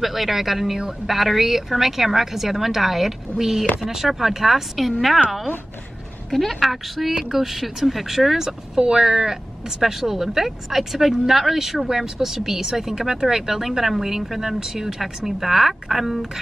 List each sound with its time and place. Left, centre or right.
0.0 s speech: centre
1.1 s speech: centre
6.5 s a woman's voice: centre